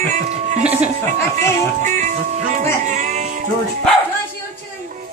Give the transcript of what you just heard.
Okay. What? George. George, your turn.